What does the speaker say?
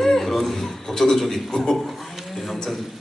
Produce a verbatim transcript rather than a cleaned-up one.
그런 걱정도 좀 있고 예, 아무튼.